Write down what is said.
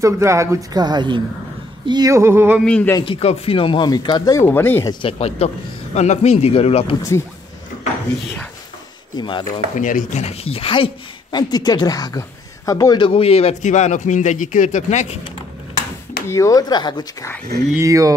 Drágucskáim! Jó, mindenki kap finom hamikát, de jó van, éhesek vagytok. Annak mindig örül a puci. Jaj, imádom, amikor nyerítenek. Jaj, mentike drága! Hát boldog új évet kívánok mindegyik őtöknek. Jó, drágucskáim, jó.